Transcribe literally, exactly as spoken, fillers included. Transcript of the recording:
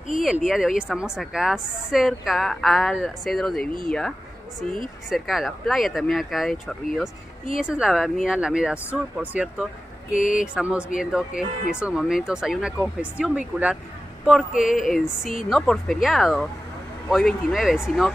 Y el día de hoy estamos acá cerca al Cedro de Villa, ¿sí? Cerca de la playa también acá de Chorrillos. Y esa es la avenida Alameda Sur, por cierto, que estamos viendo que en estos momentos hay una congestión vehicular porque en sí, no por feriado, hoy veintinueve, sino